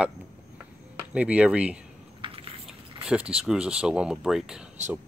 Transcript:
Maybe every 50 screws or so one would break. So